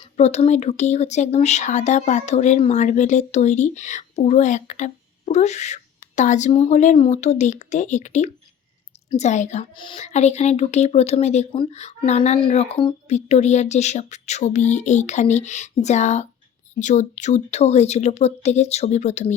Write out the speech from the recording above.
প্রথমে ঢুকেই হচ্ছে একদম সাদা পাথরের মার্বেলের তৈরি পুরো একটা পুরো তাজমহলের মতো দেখতে একটি জায়গা। আর এখানে ঢুকেই প্রথমে দেখুন নানান রকম ভিক্টোরিয়ার যেসব ছবি, এইখানে যা যুদ্ধ হয়েছিল প্রত্যেকের ছবি প্রথমেই।